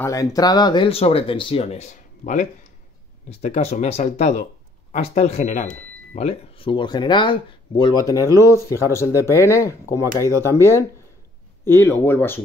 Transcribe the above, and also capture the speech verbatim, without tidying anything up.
A la entrada del sobretensiones, ¿vale? En este caso me ha saltado hasta el general, ¿vale? Subo el general, vuelvo a tener luz, fijaros el D P N, cómo ha caído también, y lo vuelvo a subir.